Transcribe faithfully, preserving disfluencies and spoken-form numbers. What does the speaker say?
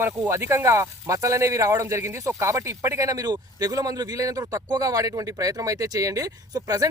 మనకు అధికంగా మచ్చలు అనేవి రావడం జరిగింది. సో కాబట్టి ఇప్పటికైనా మీరు తెగుల మందులు వీలైనంత వరకు తక్కువగా వాడేటువంటి ప్రయత్నం అయితే చేయండి. So present.